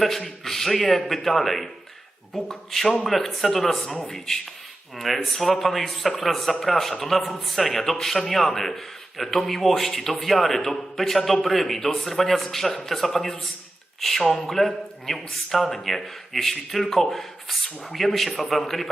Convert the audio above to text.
Czyli żyje jakby dalej. Bóg ciągle chce do nas mówić. Słowa Pana Jezusa, która nas zaprasza do nawrócenia, do przemiany, do miłości, do wiary, do bycia dobrymi, do zerwania z grzechem. Te słowa Pan Jezus ciągle, nieustannie. Jeśli tylko wsłuchujemy się w Ewangelię.